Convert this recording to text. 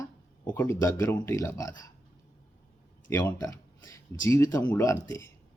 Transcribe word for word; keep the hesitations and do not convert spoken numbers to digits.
ఒకళ్ళు దగ్గర ఉంటే ఇలా బాధ. ఏమంటారు? జీవితం కూడా అంతే.